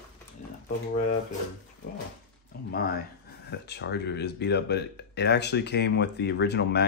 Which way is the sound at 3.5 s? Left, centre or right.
Left.